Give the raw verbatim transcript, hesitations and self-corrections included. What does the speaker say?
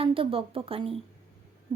বকবকানি।